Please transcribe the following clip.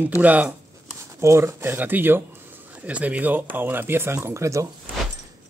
Pintura por el gatillo es debido a una pieza en concreto.